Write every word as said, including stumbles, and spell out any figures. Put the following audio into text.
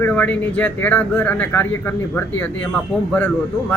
આંગણવાડીની જે તેડાગર અને કાર્યકરની ભરતી હતી એમાં ફોર્મ ભરેલું હતું.